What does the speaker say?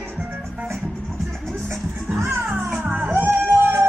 Ah.